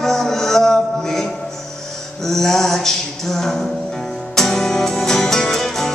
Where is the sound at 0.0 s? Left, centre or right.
Centre.